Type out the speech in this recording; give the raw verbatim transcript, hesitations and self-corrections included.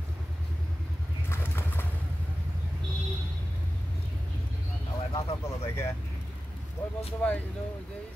ভাই মাথা তোলা দেখে। ওই বলতো ভাই।